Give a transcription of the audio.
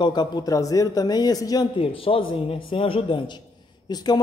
O capô traseiro também e esse dianteiro, sozinho, né? Sem ajudante. Isso que é uma